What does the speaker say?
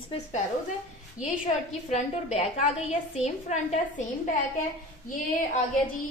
पे स्पैरोज है। ये शर्ट की फ्रंट और बैक आ गई है, सेम फ्रंट है सेम बैक है। ये आ गया जी।